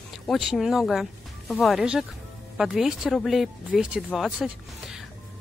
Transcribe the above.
Очень много варежек по 200 рублей, 220.